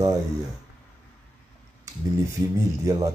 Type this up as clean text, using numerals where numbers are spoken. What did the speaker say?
من les femelles ديال.